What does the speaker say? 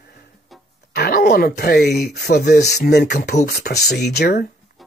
I don't want to pay for this nincompoop's procedure.